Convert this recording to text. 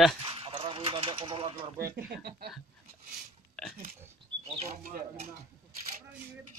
Apa rabu tanda kontrol agar bet.